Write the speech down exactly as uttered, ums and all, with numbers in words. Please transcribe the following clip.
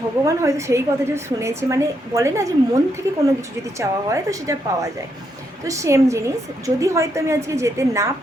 ভগবান হয়তো সেই কথাটা শুনেছে, মানে বলে না যে মন থেকে কোনো কিছু যদি চাওয়া হয় তো সেটা পাওয়া যায়। তো সেম জিনিস, যদি হয়তো আমি আজকে যেতে না।